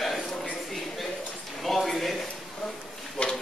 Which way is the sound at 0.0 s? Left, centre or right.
Centre.